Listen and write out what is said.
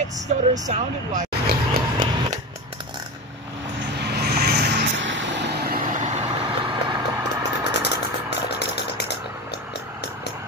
Stutter sounded like.